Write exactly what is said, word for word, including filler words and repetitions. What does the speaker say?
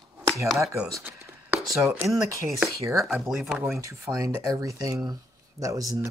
See how that goes. So in the case here, I believe we're going to find everything that was in the